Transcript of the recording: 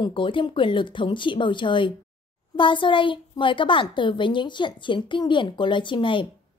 Củng cố thêm quyền lực thống trị bầu trời. Và sau đây, mời các bạn tới với những trận chiến kinh điển của loài chim này.